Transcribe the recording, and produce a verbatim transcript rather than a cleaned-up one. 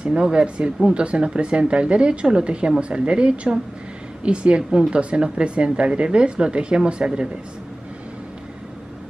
Sino ver si el punto se nos presenta al derecho, lo tejemos al derecho, y si el punto se nos presenta al revés, lo tejemos al revés.